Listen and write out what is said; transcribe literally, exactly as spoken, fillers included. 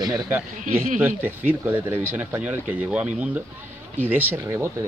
Nerja, y esto, este circo de Televisión Española el que llegó a mi mundo, y de ese rebote de